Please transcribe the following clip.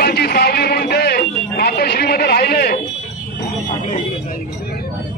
सावली म्हणून ते मातोश्रीमध्ये राहिले.